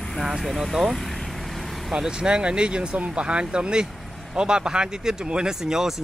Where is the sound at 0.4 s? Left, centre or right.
Centre.